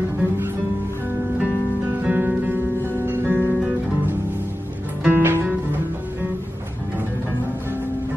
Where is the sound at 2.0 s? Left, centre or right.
Right.